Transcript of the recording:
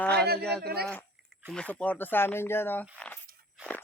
Ano dyan, sa mga sumusuporta sa amin dyan, oh.